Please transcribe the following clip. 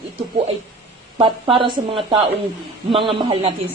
Ito po ay para sa mga taong mga mahal natin.